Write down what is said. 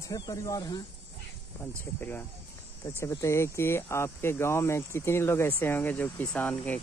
6 परिवार हैं। 5-6 परिवार। तो अच्छा बताइए कि आपके गांव में कितने लोग ऐसे होंगे जो किसान के?